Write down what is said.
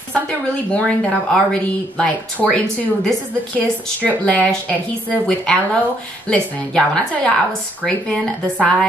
Something really boring that I've already like tore into. This is the Kiss Striplash Adhesive with Aloe. Listen, y'all, when I tell y'all I was scraping the side